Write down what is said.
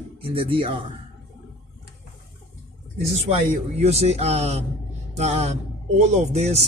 In the DR. This is why you see all of this.